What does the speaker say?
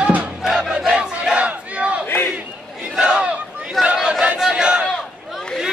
Independència! Independència!